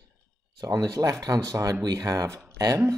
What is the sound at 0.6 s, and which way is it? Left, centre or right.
Speech, right.